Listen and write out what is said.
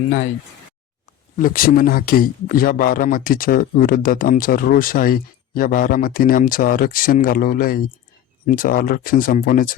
आहे. लक्ष्मण हाके, या बारामतीच्या विरोधात आमचा रोष आहे. या बारामतीने आमचं आरक्षण घालवलं आहे. आमचं आरक्षण संपवण्याचं.